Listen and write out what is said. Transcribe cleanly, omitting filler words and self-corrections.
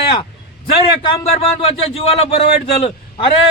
जर या कामगार बांधवाच्या जीवाला बरं वाईट झालं, अरे.